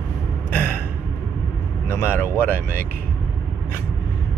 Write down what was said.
No matter what I make.